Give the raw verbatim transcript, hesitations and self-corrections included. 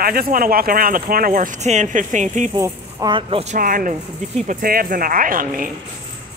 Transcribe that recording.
I just want to walk around the corner where ten, fifteen people aren't trying to keep a tabs and an eye on me.